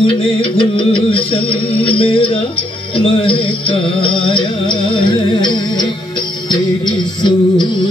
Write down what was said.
तूने गुलशन मेरा महकाया है, तेरी।